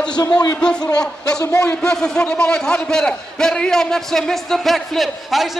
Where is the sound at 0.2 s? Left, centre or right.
Left.